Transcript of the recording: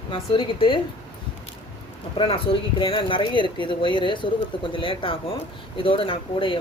நான் சொருகிட்டு அப்புறம் நான் சொருகிக்கிறேன். ஏன்னா நிறைய இருக்குது இது ஒயரு, சொருகிறதுக்கு கொஞ்சம் லேட் ஆகும். இதோடு நான் கூடையை.